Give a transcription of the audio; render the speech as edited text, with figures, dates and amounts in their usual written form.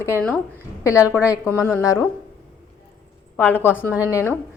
నేను పిల్లలు కూడా ఎక్కువ మంది ఉన్నారు, వాళ్ళ కోసమని నేను.